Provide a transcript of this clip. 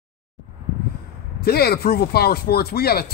Today at Approval Powersports, we got a